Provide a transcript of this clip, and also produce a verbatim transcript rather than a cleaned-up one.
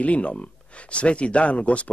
Milinom, sveti dan Gospod.